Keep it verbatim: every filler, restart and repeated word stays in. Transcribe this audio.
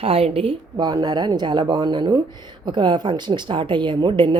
Hi అండి, బాగున్నారా? నేను చాలా బాగున్నాను. ఒక ఫంక్షన్కి స్టార్ట్ అయ్యాము. డిన్నర్.